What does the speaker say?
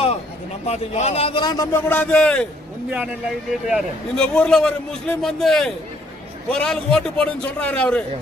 அது நம்பாதீங்க. ஆனா அதெல்லாம் நம்ப கூடாது. உண்மையான லீடர் யாரு? இந்த ஊர்ல ஒரு முஸ்லீம் வந்து ஒரு ஆளுக்கு ஓட்டு போடுன்னு சொல்றாரு அவரு.